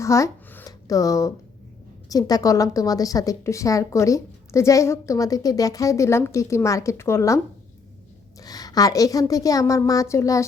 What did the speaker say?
হয়। তো চিন্তা করলাম তোমাদের সাথে একটু শেয়ার করি। তো যাই হোক, তোমাদেরকে দেখাই দিলাম কি কি মার্কেট করলাম। আর এখান থেকে আমার মা চলে।